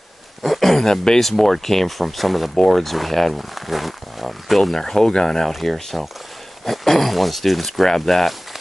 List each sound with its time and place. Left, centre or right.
0.4 s a sound: centre
1.2 s speech: centre
4.7 s speech: centre
5.5 s speech: centre